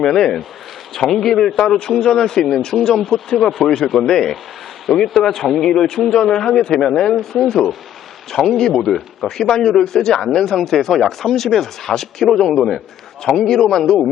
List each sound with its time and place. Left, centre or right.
0.0 s speech: centre
4.9 s speech: centre
5.2 s speech: centre